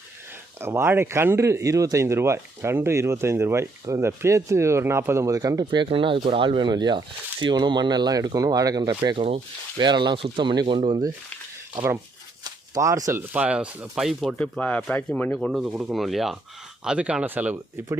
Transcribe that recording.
வாழை கன்று 25 ரூபாய், கன்று 25 ரூபாய். இந்த பேத்து ஒரு 40-50 கன்று பேக்கணும்னா அதுக்கு ஒரு ஆள் வேணும் இல்லையா? சீவணும், மண்ணெல்லாம் எடுக்கணும், வாழைக்கன்றை பேக்கணும், வேரெல்லாம் சுத்தம் பண்ணி கொண்டு வந்து அப்புறம் பார்சல் பை போட்டு பேக்கிங் பண்ணி கொண்டு வந்து கொடுக்கணும் இல்லையா? அதுக்கான செலவு. இப்படி.